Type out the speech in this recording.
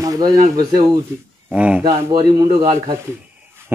दो जना बसे हुई थी। बोरी मुंडो गाल खाती।